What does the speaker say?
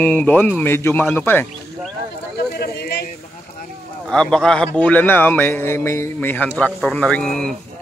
Doon, medyo maano pa eh. Ah, baka habulan na, oh. May hand tractor na rin.